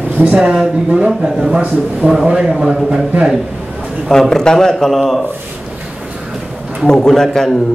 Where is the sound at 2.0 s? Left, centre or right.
Right.